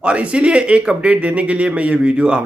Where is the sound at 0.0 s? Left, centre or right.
Right.